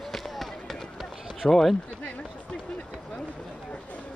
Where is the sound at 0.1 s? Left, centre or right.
Centre.